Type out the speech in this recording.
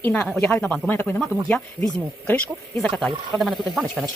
І одягають на банку. У мене такої нема, тому я візьму кришку і закатаю. Правда, в мене тут ось баночка.